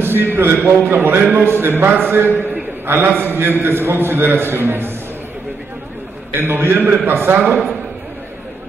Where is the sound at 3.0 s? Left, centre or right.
Right.